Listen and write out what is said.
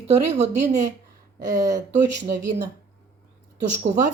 1,5 години точно він тушкувався.